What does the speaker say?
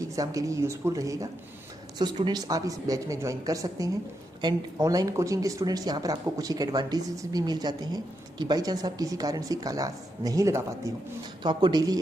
Exam के लिए useful रहेगा। सो स्टूडेंट्स, आप इस बैच में ज्वाइन कर सकते हैं। And online coaching के स्टूडेंट्स, यहाँ पर आपको कुछ एक एडवांटेजेस भी मिल जाते हैं कि बाई चांस आप किसी कारण से क्लास नहीं लगा पाते हो तो आपको डेली।